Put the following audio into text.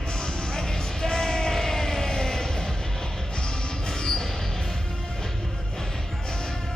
Ready, stand!